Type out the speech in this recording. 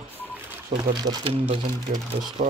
so that the pin doesn't get destroyed.